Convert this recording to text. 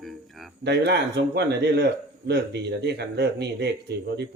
เอา ได้เวลาอันสมควรแล้วเด้ เลิกดีแล้วเด้ คันเลิกนี่เลขถืกแล้วเด้